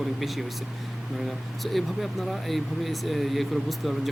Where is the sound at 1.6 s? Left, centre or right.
Centre.